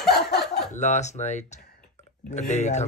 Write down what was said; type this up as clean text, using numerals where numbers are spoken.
Last night day.